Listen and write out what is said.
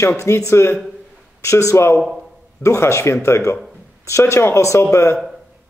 Pięćdziesiątnicy przysłał Ducha Świętego, trzecią osobę.